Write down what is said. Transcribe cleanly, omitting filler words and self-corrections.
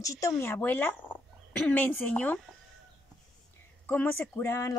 Ranchito mi abuela me enseñó cómo se curaban.